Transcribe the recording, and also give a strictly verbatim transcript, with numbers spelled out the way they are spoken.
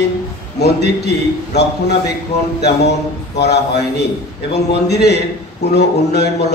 মন্দিরটি রক্ষণাবেক্ষণ তেমন করা হয়নি এবং মন্দিরের কোনো উন্নয়নমূলক।